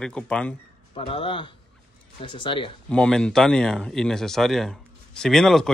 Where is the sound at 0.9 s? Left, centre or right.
Centre.